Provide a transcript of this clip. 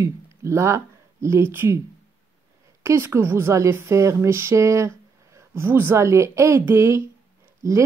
La laitue. Qu'est-ce que vous allez faire, mes chers? Vous allez aider les